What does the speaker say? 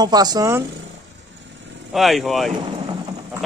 Passando. Aí, João, aí.